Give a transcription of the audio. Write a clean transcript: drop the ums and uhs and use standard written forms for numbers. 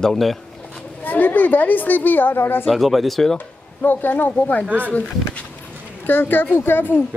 Down there. Sleepy, very sleepy, Doctor. I go by this way, no? No, cannot go by this way. Careful, careful.